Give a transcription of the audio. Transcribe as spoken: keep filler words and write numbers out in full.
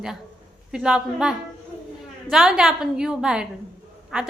द्या पिल्लू, आपण बाहेर जाऊ द्या, आपण घेऊ बाहेरून आता.